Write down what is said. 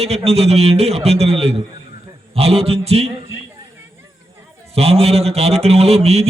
కట్నం చదివేయండి, అభ్యంతరం లేదు. ఆలోచించి స్వామివారి యొక్క కార్యక్రమంలో మీది.